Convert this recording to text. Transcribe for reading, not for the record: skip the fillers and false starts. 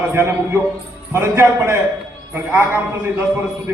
ધ્યાને મૂકજો, ફરજિયાત પડે, કારણ કે આ કામ થશે 10 વર્ષ સુધી.